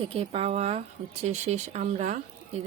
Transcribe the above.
থেকে পাওয়া হচ্ছে শেষ আমরা। এই।